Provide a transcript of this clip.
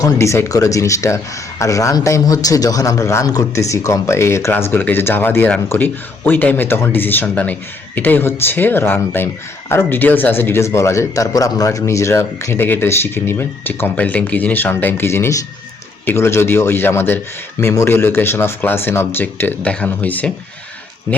Decide করে জিনিসটা। আর run time হচ্ছে যখন আমরা রান করতেছি এই ক্লাসগুলোকে, যে জাভা দিয়ে রান করি, ওই টাইমে তখন ডিসিশনটা নেই, এটাই হচ্ছে রান টাইম। আরও ডিটেলস আছে, ডিটেলস বলা যায়, তারপর আপনারা একটু নিজেরা ঘেঁটে ঘেঁটে শিখে নেবেন যে কম্পাইল টাইম কী জিনিস, রান টাইম কী জিনিস। এগুলো যদিও ওই যে আমাদের memory allocation of class and object দেখানো হয়েছে।